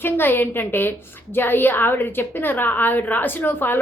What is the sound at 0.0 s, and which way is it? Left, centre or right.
Speech, left.